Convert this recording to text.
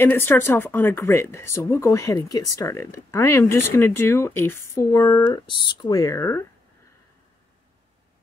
And it starts off on a grid. So we'll go ahead and get started. I am just going to do a 4 square.